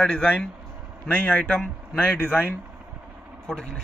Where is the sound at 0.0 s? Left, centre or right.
Centre.